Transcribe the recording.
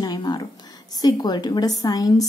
ആയി മാറും. Is equal to ഇവിടെ സൈൻ.